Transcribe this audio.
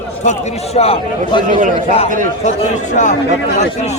3600, 3600, 3700।